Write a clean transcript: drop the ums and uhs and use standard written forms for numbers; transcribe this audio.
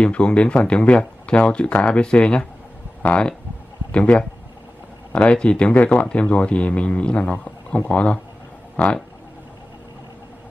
Tìm xuống đến phần tiếng Việt theo chữ cái ABC nhé. Đấy, tiếng Việt. Ở đây thì tiếng Việt các bạn thêm rồi thì mình nghĩ là nó không có đâu. Đấy.